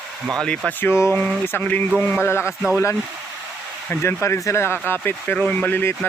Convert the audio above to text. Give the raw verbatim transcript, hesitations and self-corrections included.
Makalipas yung isang linggong malalakas na ulan, andyan pa rin sila nakakapit pero maliliit na.